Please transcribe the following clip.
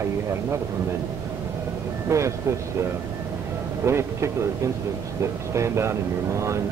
You had another one. Let me ask this, were any particular incidents that stand out in your mind?